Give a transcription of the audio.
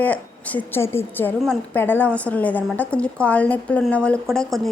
Switch అయితే ఇచ్చారు. మనకి పెడల అవసరం లేదనమాట. కొంచెం కాళ్ళు నొప్పులు ఉన్న వాళ్ళకి కూడా కొంచెం.